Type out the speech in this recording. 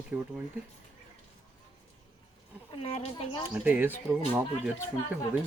ఇవ్వటం అంటే? నా హృదయం. అంటే యేసు ప్రభు లోపల చేర్చుకుంటే హృదయం.